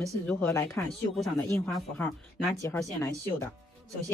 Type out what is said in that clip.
们是如何来看绣布上的印花符号，拿几号线来绣的？首先。